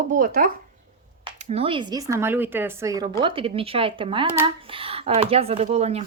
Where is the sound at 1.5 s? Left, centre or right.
Right.